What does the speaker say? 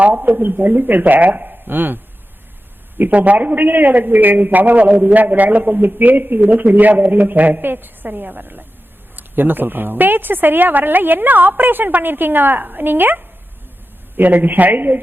Operation பண்ணிட்டேன் sir. இப்போ மறுபடியும் எனக்கு சதை வளருது, அதனால கொஞ்சம் பேச்சு கூட சரியா வரல சார். பேச்சு சரியா வரல. என்ன சொல்றாங்க அவங்க? பேச்சு சரியா வரல. என்ன ஆபரேஷன் பண்ணிருக்கீங்க நீங்க? எனக்கு சைனஸ்.